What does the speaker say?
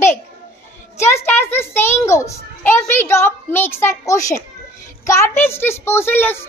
Big. Just as the saying goes, every drop makes an ocean. Garbage disposal is